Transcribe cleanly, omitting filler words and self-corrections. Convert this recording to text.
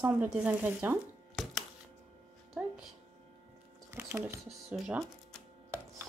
Ensemble des ingrédients. Tac. 10% de sauce soja.